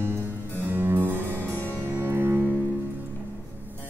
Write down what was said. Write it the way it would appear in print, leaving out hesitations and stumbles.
(no speech)